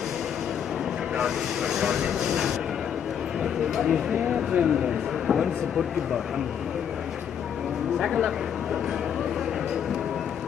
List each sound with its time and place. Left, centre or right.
1.1 s speech: centre
3.7 s speech: centre
4.1 s speech: centre
5.2 s speech: centre
8.0 s speech: centre